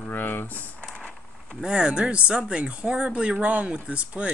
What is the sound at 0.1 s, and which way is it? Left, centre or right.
Speech, left.